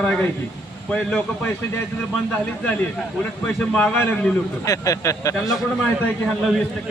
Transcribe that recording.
काय की लोक पैसे द्यायचे तर बंद झालीच झाली, उलट पैसे मागायला लागली लोक. त्यांना कुठं माहित आहे की ह्यांना 20%